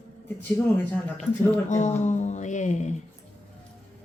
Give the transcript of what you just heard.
근데 지금은 괜찮은데 아까 들어갈 때만. 예.